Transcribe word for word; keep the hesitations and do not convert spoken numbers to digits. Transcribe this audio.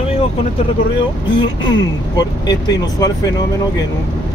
Amigos, con este recorrido por este inusual fenómeno que en un